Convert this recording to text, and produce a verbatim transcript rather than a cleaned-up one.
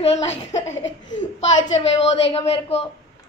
Like पाँच रुपए वो देगा मेरे को।